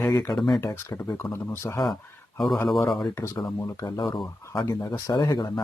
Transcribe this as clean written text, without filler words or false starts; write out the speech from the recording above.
ಹೇಗೆ ಕಡಿಮೆ ಟ್ಯಾಕ್ಸ್ ಕಟ್ಟಬೇಕು ಅನ್ನೋದನ್ನು ಸಹ ಅವರು ಹಲವಾರು ಆಡಿಟರ್ಸ್ಗಳ ಮೂಲಕ ಎಲ್ಲ ಅವರು ಆಗಿಂದಾಗ ಸಲಹೆಗಳನ್ನು.